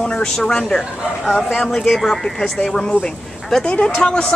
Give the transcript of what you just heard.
Owner surrender. Family gave her up because they were moving. But they did tell us.